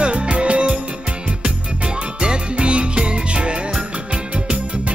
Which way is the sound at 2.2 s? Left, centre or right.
Right.